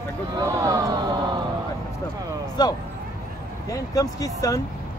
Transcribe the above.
So, then comes his son.